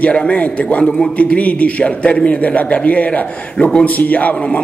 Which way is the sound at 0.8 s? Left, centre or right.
Centre.